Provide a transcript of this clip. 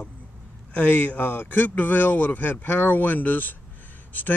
A Coupe de Ville would have had power windows.